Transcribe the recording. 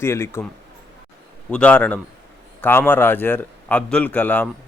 அளிக்கும். உதாரணம்: காமராஜர், அப்துல் கலாம்.